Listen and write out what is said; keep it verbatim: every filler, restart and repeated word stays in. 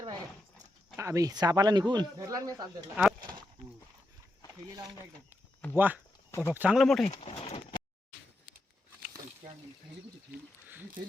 अबे, साप आला निघून. धरला मी साप धरला. वा, अरे बाप, चांगलं मोठं आहे.